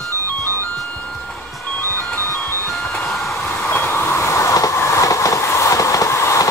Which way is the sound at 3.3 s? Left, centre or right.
Left.